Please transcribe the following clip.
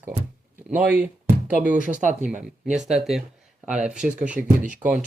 No i to był już ostatni mem. Niestety, ale wszystko się kiedyś kończy.